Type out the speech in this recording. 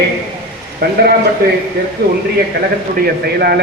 தண்டராம்பட்டு தெற்கு ஒன்றிய கழகத்துடைய செயலாளர்.